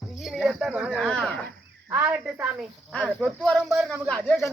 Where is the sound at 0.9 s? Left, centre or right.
Centre.